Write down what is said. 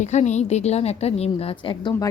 এখানেই দেখলাম একটা নিম গাছ একদম।